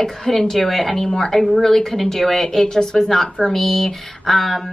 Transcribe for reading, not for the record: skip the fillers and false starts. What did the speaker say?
I couldn't do it anymore. I really couldn't do it. It just was not for me.